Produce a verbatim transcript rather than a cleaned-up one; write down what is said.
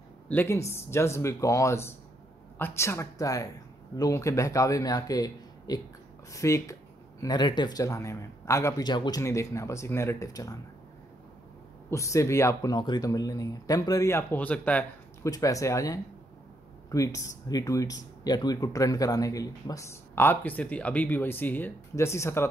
लेकिन just because अच्छा लगता है लोगों के बहकावे में आके एक फेक नैरेटिव चलाने में, आगा पीछा कुछ नहीं देखना, बस एक नैरेटिव चलाना है, उससे भी आपको नौकरी तो मिलनी नहीं है। टेम्पररी आपको हो सकता है कुछ पैसे आ जाएं ट्वीट्स, रीट्वीट्स या ट्वीट को ट्रेंड कराने के लिए, बस। आपकी स्थिति अभी भी वैसी ही है जैसी सत्रह।